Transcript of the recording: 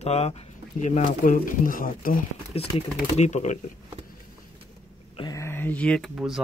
था। ये मैं आपको दिखाता हूँ इसकी कबूतरी पकड़ के। ये।